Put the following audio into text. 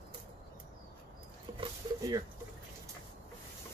Here.